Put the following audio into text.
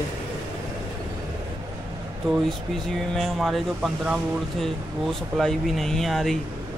तो इस पीसीबी में हमारे जो 15 वोल्ट थे वो सप्लाई भी नहीं आ रही।